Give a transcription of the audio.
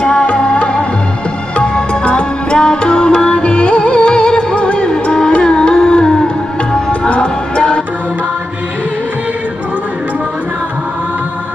আমরা তোমাদের ভুলবো না, আমরা তোমাদের ভুলবো না।